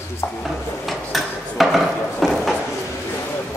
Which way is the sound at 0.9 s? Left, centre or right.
Centre.